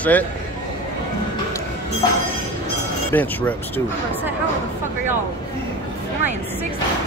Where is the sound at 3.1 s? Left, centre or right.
Centre.